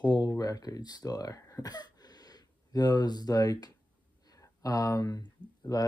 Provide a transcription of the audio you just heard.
Whole record store. There was like